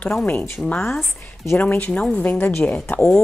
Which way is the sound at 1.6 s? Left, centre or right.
Left.